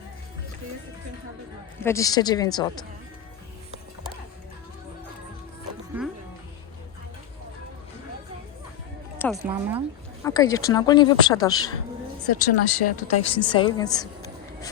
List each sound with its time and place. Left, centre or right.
1.8 s speech: centre
5.9 s music: centre
9.3 s speech: centre
10.2 s speech: centre
12.4 s speech: left
13.5 s a woman's voice: centre